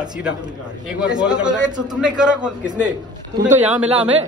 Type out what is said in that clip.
सीधा एक बार कॉल करना। तो तुमने करा कॉल? किसने? तुम तो यहाँ मिला हमें।